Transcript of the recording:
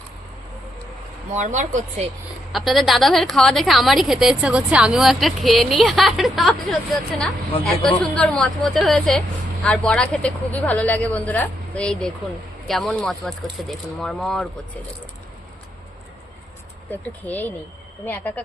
মরমর করছে। আপনাদের দাদা ভাইয়ের খাওয়া দেখে আমারই খেতে ইচ্ছা করছে, আমিও একটা খেয়ে নিই, আর আমার সহ্য হচ্ছে না। এত সুন্দর মচমচে হয়েছে। আর বড়া খেতে খুবই ভালো লাগে বন্ধুরা। তো এই দেখুন কেমন মচমচ করছে, দেখুন মরমর করছে, দেখুন। তো একটু খেয়েই নিই, তুমি একা একা।